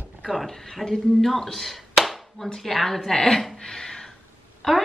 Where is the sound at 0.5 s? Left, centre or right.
Centre.